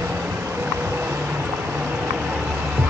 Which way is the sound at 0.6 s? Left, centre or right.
Right.